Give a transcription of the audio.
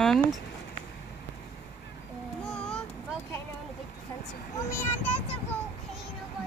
Volcano and a big defensive. Mommy, and there's a volcano.